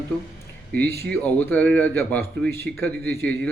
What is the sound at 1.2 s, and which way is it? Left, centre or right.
A man's voice, centre.